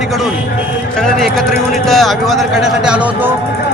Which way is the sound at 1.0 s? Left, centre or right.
Centre.